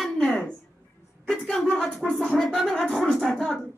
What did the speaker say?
الناس. كنت كنقول غتكون صحوة الضمير غتخرج تعتذر.